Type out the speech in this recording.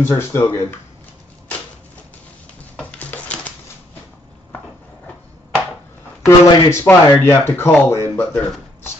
Are still good. They're like expired, you have to call in, but they're